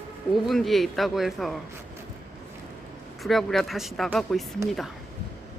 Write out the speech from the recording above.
5분 뒤에 있다고 해서 부랴부랴 다시 나가고 있습니다.